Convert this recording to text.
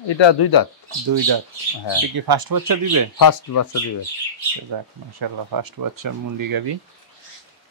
এটা দুই দাঁত। দুই দাঁত। হ্যাঁ। এটা কি ফার্স্ট বাচ্চা দিবে? ফার্স্ট বাচ্চা দিবে। যাক মাশাআল্লাহ, ফার্স্ট বাচ্চা মুন্ডি গাবি।